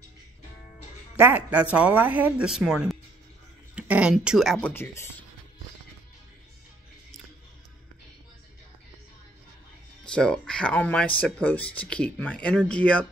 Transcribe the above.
That's all I had this morning. And 2 apple juice. So how am I supposed to keep my energy up?